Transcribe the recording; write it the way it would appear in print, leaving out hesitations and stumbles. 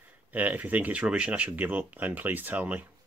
If you think it's rubbish and I should give up, then please tell me.